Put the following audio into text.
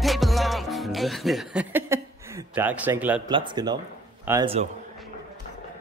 Paper long. Der Hackschenkel hat Platz genommen. Also.